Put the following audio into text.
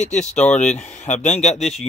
Get this started. I've done got this